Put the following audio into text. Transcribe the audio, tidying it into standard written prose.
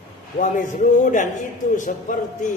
Wa mithluhu, dan itu seperti.